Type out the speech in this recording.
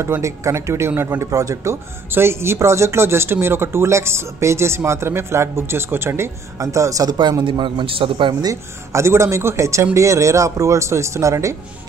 ఉన్నటువంటి కనెక్టివిటీ ఉన్నటువంటి project. So ఈ ప్రాజెక్ట్లో జస్ట్ మీరు ఒక 2 lakhs pay చేసి మాత్రమే ఫ్లాట్ బుక్ చేసుకోవచ్చండి. అంత సదుపాయం ఉంది, మనకు మంచి సదుపాయం ఉంది. అది కూడా మీకు HMDA RERA అప్రూవల్స్తో ఇస్తున్నారండి.